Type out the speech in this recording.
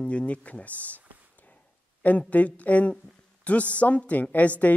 Uniqueness. And do something as they